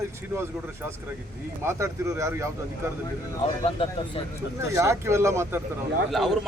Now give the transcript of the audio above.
ಶ್ರೀನಿವಾಸ ಗೌಡರ ಶಾಸಕರಾಗಿದ್ರು. ಈಗ ಮಾತಾಡ್ತಿರೋರು ಯಾರು ಯಾವ್ದು ಅಧಿಕಾರದಲ್ಲಿ ಇರಲಿಲ್ಲ. ಅವ್ರು ಬಂದ 10 ವರ್ಷ ಆಯ್ತು. ಸುಮ್ನೆ ಯಾಕೆ ಇವೆಲ್ಲ ಮಾತಾಡ್ತಾರೆ ಅವ್ರು? ಇಲ್ಲ, ಅವ್ರು.